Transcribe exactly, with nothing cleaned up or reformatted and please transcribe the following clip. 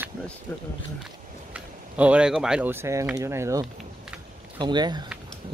Ồ, ở đây có bãi đậu xe ngay chỗ này luôn. Không ghé.